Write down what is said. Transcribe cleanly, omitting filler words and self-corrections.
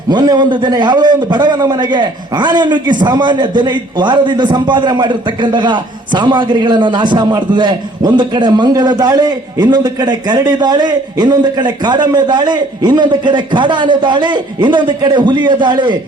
ಮೊನ್ನೆ ಒಂದು ದಿನ ಯಾವುದೋ ಒಂದು ಬಡವನ ಮನೆಗೆ ಆನೆ ನುಗ್ಗಿ ಸಾಮಾನ್ಯ ದಿನ ವಾರದಿಂದ ಸಂಪಾದನೆ ಮಾಡಿರ್ತಕ್ಕಂತಹ ಸಾಮಗ್ರಿಗಳನ್ನು ನಾಶ ಮಾಡ್ತದೆ. ಒಂದು ಕಡೆ ಮಂಗಲ ದಾಳಿ, ಇನ್ನೊಂದು ಕಡೆ ಕರಡಿ ದಾಳಿ, ಇನ್ನೊಂದು ಕಡೆ ಕಾಡಮ್ಮೆ ದಾಳಿ, ಇನ್ನೊಂದು ಕಡೆ ಕಾಡಾನೆ ದಾಳಿ, ಇನ್ನೊಂದು ಕಡೆ ಹುಲಿಯ ದಾಳಿ.